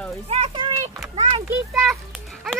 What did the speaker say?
Nursery, Nine, Jesus. And